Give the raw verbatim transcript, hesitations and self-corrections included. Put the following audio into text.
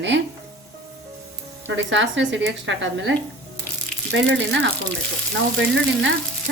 ನೋಡಿ, ಸಾಸಿವೆ ಸಿಡಿಯೋಕ್ಕೆ ಸ್ಟಾರ್ಟ್ ಆದಮೇಲೆ ಬೆಳ್ಳುಳ್ಳಿನ ಹಾಕ್ಕೊಬೇಕು. ನಾವು ಬೆಳ್ಳುಳ್ಳಿನ.